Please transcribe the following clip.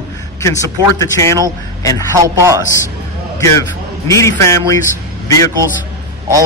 Can support the channel and help us give needy families vehicles all